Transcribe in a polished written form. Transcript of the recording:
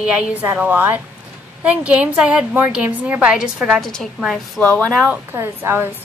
I use that a lot. Then games, I had more games in here, but I just forgot to take my Flow one out because I was